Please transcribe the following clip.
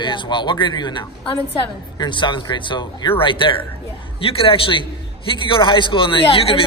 As well. What grade are you in now? I'm in 7th. You're in 7th grade, so you're right there. Yeah. You could actually, he could go to high school and then you could be